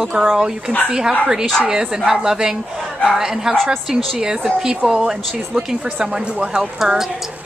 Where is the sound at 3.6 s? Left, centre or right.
Centre.